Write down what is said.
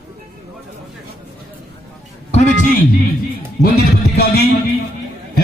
ಕುಣಚಿ ಮುಂದಿನ ಪಂದ್ಯಕ್ಕಾಗಿ.